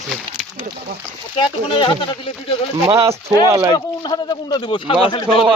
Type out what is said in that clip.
মাছ থোয়া লাগে। কোন হাতে কোনটা দিব? মাছ থোয়া।